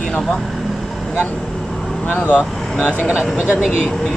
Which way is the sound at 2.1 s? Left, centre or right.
Left.